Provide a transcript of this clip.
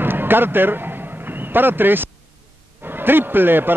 Carter para tres. Triple para.